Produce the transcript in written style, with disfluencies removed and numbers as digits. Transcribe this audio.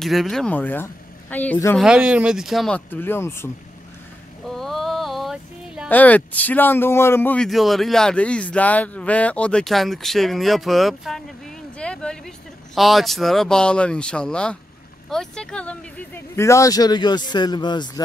Girebilir mi oraya? Hayır. Hocam her yerime diken attı biliyor musun? Oo, Şilan. Evet, Şilan da umarım bu videoları ileride izler ve o da kendi kuş evini yapıp sen de büyüyünce böyle bir sürü kuş ağaçlara bağlar inşallah. Hoşça kalın, bizi izlediğiniz Bir daha şöyle gösterelim Özlem.